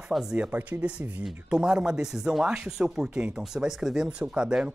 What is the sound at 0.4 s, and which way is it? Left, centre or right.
Speech, right.